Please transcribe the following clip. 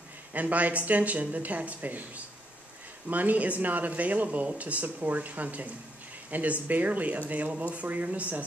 and by extension, the taxpayers. Money is not available to support hunting and is barely available for your necessities.